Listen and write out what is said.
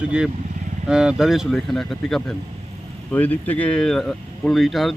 গিয়ে দাঁড়িয়েছিল এখানে একটা pick up van. তো এই দিক থেকে ইটাহার।